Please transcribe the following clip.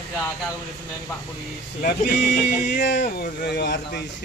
Ya aku diseneni Pak Polisi. Lah piye yo artis.